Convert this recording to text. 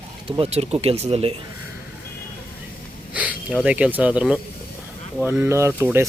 ತುಂಬ ಚುರುಕು ಕೆಲಸದಲ್ಲಿ. ಯಾವುದೇ ಕೆಲಸ ಆದ್ರೂ 1 ಆರ್ 2 ಡೇಸ್.